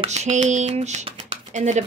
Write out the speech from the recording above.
Change in the